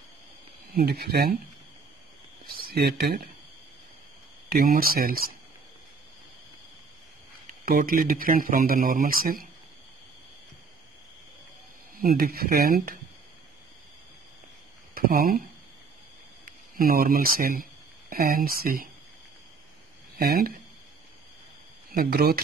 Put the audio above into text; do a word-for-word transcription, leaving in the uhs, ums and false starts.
Differentiated tumor cells totally different from the normal cell, different from normal cell N C, and the growth.